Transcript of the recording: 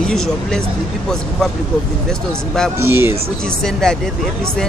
Usual place, the People's Republic of the University of Zimbabwe, which is centered at the epicenter.